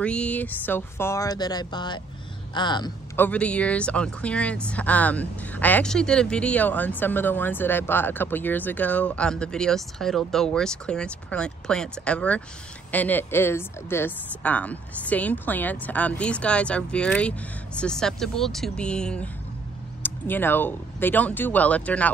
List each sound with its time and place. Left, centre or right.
0.0 s speech: centre
2.5 s a sound: centre
3.3 s speech: centre